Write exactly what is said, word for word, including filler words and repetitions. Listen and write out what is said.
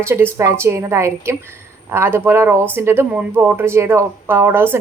Dispatch ചെയ്യുന്നതായിരിക്കും. അതുപോലെ റോസിന്റെത് മുൻപ് ഓർഡർ ചെയ്ത ഓർഡേഴ്സ്.